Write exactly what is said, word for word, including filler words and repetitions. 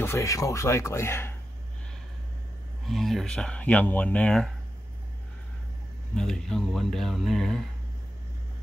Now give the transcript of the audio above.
Fish, most likely. There's a young one there. Another young one down there.